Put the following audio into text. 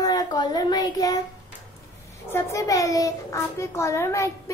हमारा collar mic है। सबसे पहले आपके कॉलर माइक पे।